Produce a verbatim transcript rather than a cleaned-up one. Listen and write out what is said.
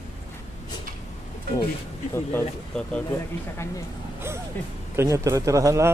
Oh, tatago, tatago. Ilalagay sa kanya. Kanya tira-tirahan lang.